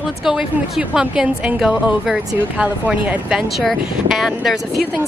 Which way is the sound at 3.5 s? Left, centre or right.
Centre.